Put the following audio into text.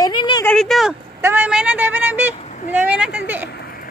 Ini ni kat situ. Taman mainan, taman mainan, Bi. Mainan cantik.